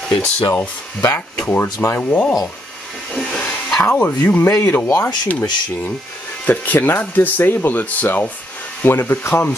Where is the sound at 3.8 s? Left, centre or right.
Left.